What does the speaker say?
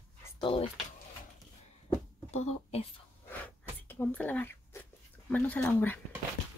Es todo esto. Todo eso. Así que vamos a lavar. Manos a la obra.